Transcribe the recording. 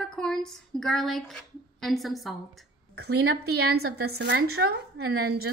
Peppercorns, garlic, and some salt. Clean up the ends of the cilantro and then just